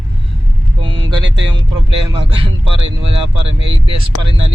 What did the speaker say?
Kung ganito yung problema, ganun pa rin, wala pa rin, may ABS pa rin na.